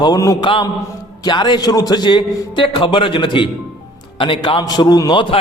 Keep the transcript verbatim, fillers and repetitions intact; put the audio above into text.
ભવનનું કામ ક્યારે શરૂ થશે તે ખબર જ નથી અને કામ શરૂ ન થાય.